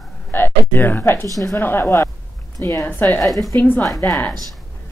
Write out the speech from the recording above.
As practitioners, we're not that worried. Yeah, so the things like that.